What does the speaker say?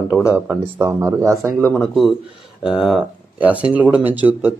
పంట కూడా పండిస్తూ ఉన్నారు. యాసంగిలో మనకు యాసంగిలో కూడా మంచి ఉత్పత్తి.